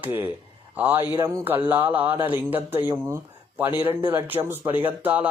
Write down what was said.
1000 கல்லால் ஆன லிங்கத்தையும் 12 லட்சம் ஸ்படிகத்தால்.